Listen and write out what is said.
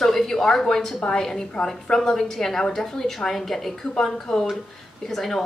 So if you are going to buy any product from Lovingtan, I would definitely try and get a coupon code, because I know a